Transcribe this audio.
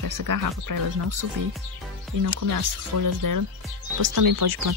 Essa garrafa para elas não subir e não comer as folhas dela. Você também pode plantar.